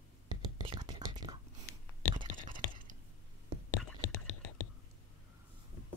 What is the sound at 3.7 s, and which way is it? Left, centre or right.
Whispering, left.